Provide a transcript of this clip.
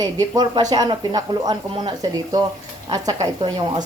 Before pa siya, ano, pinakuluan ko muna siya dito. At saka ito yung